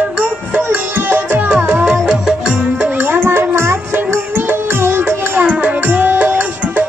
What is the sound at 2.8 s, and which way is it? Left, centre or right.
Music, right.